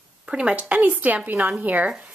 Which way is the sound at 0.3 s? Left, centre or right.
Right.